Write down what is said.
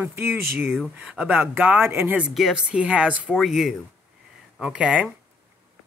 Confuse you about God and his gifts he has for you. Okay?